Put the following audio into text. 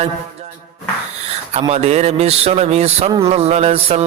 আমাদের বিশ্বনবী সাল্লাল্লাহু আলাইহি।